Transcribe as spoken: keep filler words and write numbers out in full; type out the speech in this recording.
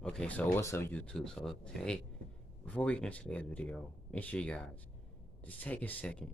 Okay, so what's up, YouTube? So today, before we get into today's video, make sure you guys just take a second.